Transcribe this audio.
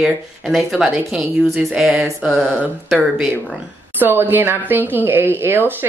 And they feel like they can't use this as a third bedroom. So again, I'm thinking a L-shape.